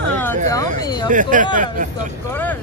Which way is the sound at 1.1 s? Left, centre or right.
Right.